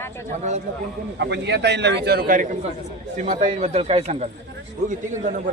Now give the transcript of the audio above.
आपण या ताईंना विचारू कार्यक्रम. सीमाताईंबद्दल काय सांगाल? दोघी तिघींचा नंबर.